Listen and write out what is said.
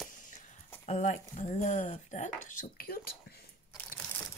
I love that. So cute.